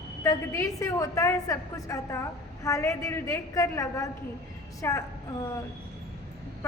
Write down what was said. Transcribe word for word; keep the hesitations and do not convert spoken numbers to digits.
तकदीर से होता है सब कुछ अता, हाले दिल देख कर लगा कि शा।